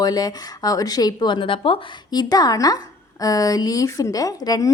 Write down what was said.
പോലെ ഒരു ഷേപ്പ് വന്നത്. അപ്പോൾ ഇതാണ് ലീഫിന്റെ.